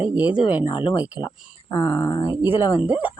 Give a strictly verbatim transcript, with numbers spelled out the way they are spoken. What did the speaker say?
எது வேணாலும் வைக்கலாம். இதில் வந்து.